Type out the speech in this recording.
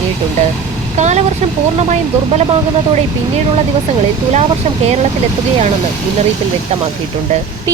കാലവർഷം പൂർണ്ണമായും ദുർബലമാകുന്നതോടെ പിന്നീടുള്ള ദിവസങ്ങളിൽ തുലാവർഷം കേരളത്തിലെത്തുകയാണെന്ന് മുന്നറിയിപ്പിൽ വ്യക്തമാക്കിയിട്ടുണ്ട്.